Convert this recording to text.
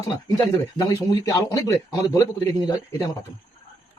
প্রার্থনা ইনচার্জ হিসেবে যে এই সৌম্যজিৎকে আরো অনেক দূরে আমাদের দলের পক্ষ থেকে এগিয়ে নিয়ে যায়, এটা আমার প্রার্থনা।